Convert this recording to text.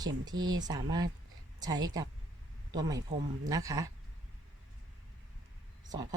เข็มที่สามารถใช้กับ ตัวไหมพรมนะคะ สอดเข้า